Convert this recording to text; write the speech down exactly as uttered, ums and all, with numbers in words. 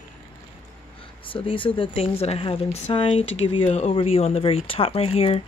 So these are the things that I have inside. To give you an overview on the very top right here.